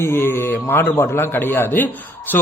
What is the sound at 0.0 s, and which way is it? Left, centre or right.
A man's voice, left.